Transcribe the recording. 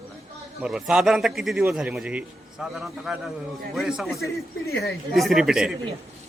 बरोबर. साधारणतः किती दिवस झाले म्हणजे ही? साधारणतः काय वय सांगू शकत? तिसरी पिढी आहे.